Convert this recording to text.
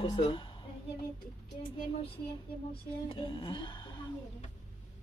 På siden. Jeg vet ikke. Jeg må se en til her nede.